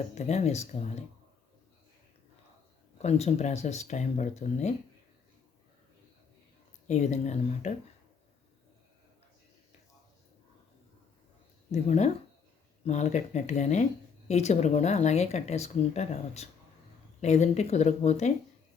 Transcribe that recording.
జాగ్రత్తగా వేసుకోవాలి. కొంచెం ప్రాసెస్ టైం పడుతుంది. ఈ విధంగా అన్నమాట. ఇది కూడా మాల కట్టినట్టుగానే ఈ చివర కూడా అలాగే కట్టేసుకుంటూ రావచ్చు. లేదంటే కుదరకపోతే.